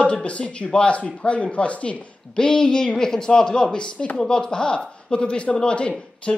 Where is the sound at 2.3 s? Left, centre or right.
Centre.